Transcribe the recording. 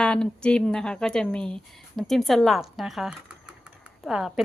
น้ำจิ้มนะคะ ก็จะมีน้ำจิ้มสลัดนะคะ เป็น